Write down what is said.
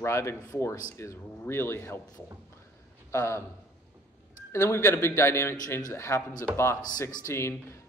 Driving force is really helpful. And then we've got a big dynamic change that happens at box 16.